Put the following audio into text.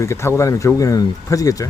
이렇게 타고 다니면 결국에는 퍼지겠죠.